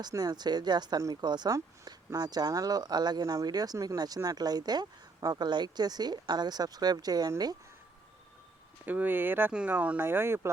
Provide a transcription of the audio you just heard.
నేను షేర్ చేస్తాను మీకోసం. నా ఛానల్ అలాగే నా వీడియోస్ మీకు నచ్చినట్లయితే ఒక లైక్ చేసి అలాగే సబ్స్క్రైబ్ చేయండి. ఇవి ఏ రకంగా ఉన్నాయో ఈ.